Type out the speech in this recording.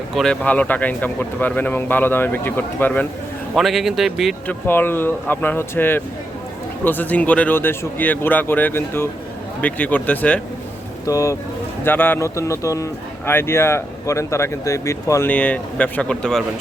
করে ভালো টাকা ইনকাম করতে পারবেন এবং ভালো দামে বিক্রি করতে পারবেন। অনেকে কিন্তু এই বিট ফল আপনার হচ্ছে প্রসেসিং করে রোদে শুকিয়ে গুঁড়া করে কিন্তু বিক্রি করতেছে। তো যারা নতুন নতুন আইডিয়া করেন তারা কিন্তু এই বিট ফল নিয়ে ব্যবসা করতে পারবেন।